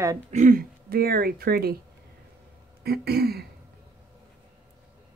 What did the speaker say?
Very pretty.